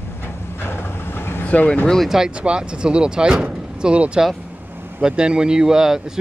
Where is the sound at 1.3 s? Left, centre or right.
Left.